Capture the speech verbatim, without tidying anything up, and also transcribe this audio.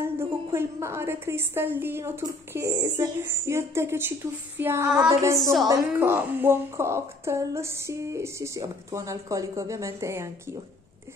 Con quel mare cristallino turchese, Sì, sì. io e te che ci tuffiamo Ah, che bevendo un bel sonno. co- un buon cocktail. Sì, sì, sì. Vabbè, tu analcolico ovviamente e anch'io.